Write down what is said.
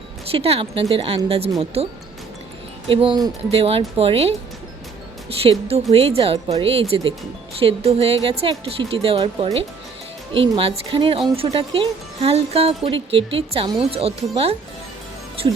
সেটা আপনাদের আন্দাজ মতো। এবং দেওয়ার পরে সেদ্ধ হয়ে যাওয়ার পরে, এই যে দেখুন সেদ্ধ হয়ে গেছে একটা সিটি দেওয়ার পরে, এই মাঝখানের অংশটাকে হালকা করে কেটে চামচ অথবা ছুরি।